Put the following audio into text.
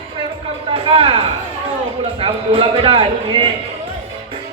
ไปคำตาก้าโอ้ผู้รักษาประตูรับไม่ได้ลูกนี้